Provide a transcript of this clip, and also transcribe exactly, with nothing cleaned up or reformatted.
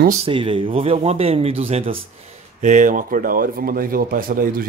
Não sei, velho. Eu vou ver alguma B M mil e duzentos, é, uma cor da hora, e vou mandar envelopar essa daí do jeito.